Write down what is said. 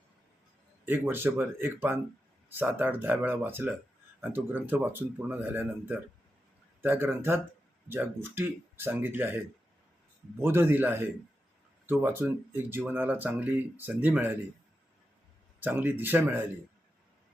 एक वर्षभर एक पान 7, 8, 10 वेळा वाचलं आणि तो ग्रंथ वाचून पूर्ण झाल्यानंतर त्या ग्रंथात ज्या गोष्टी सांगितल्या आहेत, बोध दिला आहे, तो वाचून एक जीवनाला चांगली संधी मिळाली, चांगली दिशा मिळाली.